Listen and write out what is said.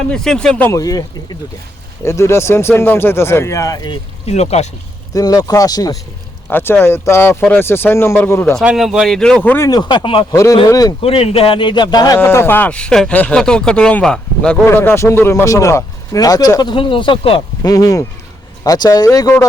আমি same same দাম ওই এই দুটা। এই দুইটা সেম সেম দাম চাইতেছেন? এই 3 লক্ষ 80। 3 লক্ষ 80। আচ্ছা, তারপরে আছে 4 নম্বর গরুটা। 4 নম্বর এটা হলো হরিণ হয় আমার। হরিণ, হরিণ। হরিণ দেখেন, এইটা দেখা কত পাশ, কত কত লম্বা। না, গরুটা কা সুন্দর মাশাআল্লাহ। আচ্ছা, কত সুন্দর চক্কর। হুম হুম আচ্ছা, এই গরুটা।